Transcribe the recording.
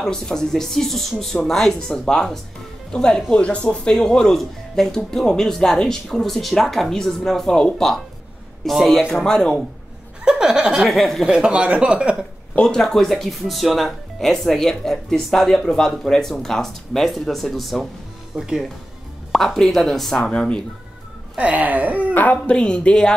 Pra você fazer exercícios funcionais nessas barras. Então, velho, pô, eu já sou feio, horroroso. Velho, então pelo menos garante que quando você tirar a camisa, as meninas vão falar: opa, esse aí é camarão. Camarão. Outra coisa que funciona, essa aí é testada e aprovado por Edson Castro, mestre da sedução. O quê? Aprenda a dançar, meu amigo. É. Aprender a